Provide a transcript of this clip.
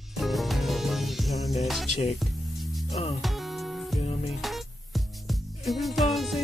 Young ass chick. Feel me?